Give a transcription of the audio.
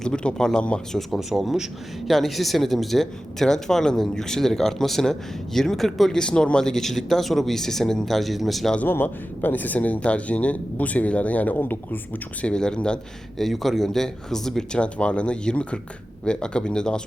Bir toparlanma söz konusu olmuş. Yani hisse senedimize trend varlığının yükselerek artmasını, 20-40 bölgesi normalde geçildikten sonra bu hisse senedinin tercih edilmesi lazım ama ben hisse senedinin tercihini bu seviyelerden, yani 19,5 seviyelerinden yukarı yönde hızlı bir trend varlığını 20-40 ve akabinde daha